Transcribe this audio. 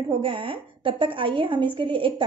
हो गए हैं। तब तक आइए हम इसके लिए एक